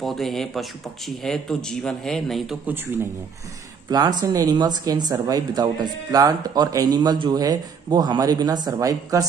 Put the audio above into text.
पौधे हैं, पशु पक्षी है तो जीवन है, नहीं तो कुछ भी नहीं है। Plants and animals can survive without us. Plant और एनिमल जो है वो हमारे बिना सर्वाइव कर।